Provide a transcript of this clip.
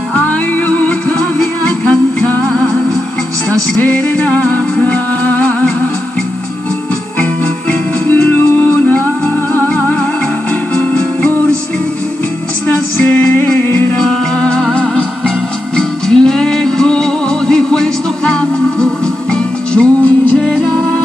Aiutami a cantare sta serenata. Luna, forse stasera l'eco di questo canto giungerà.